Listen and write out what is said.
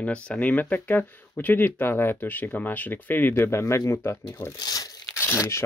Össze németekkel, úgyhogy itt a lehetőség a második félidőben megmutatni, hogy ki is.